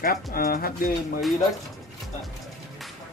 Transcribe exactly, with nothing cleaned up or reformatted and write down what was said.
Cáp hát đê em i đếch.